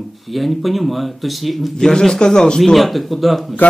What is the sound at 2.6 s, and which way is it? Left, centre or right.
Speech, centre.